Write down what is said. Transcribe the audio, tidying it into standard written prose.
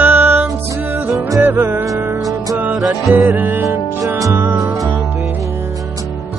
Down to the river, but I didn't jump in.